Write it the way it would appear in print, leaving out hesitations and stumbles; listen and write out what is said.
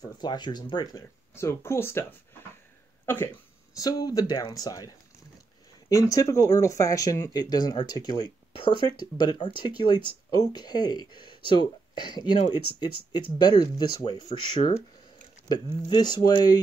For flashers and brake there. So cool stuff. Okay, so the downside. In typical Ertl fashion, it doesn't articulate perfect, but it articulates okay. So, you know, it's better this way for sure, but this way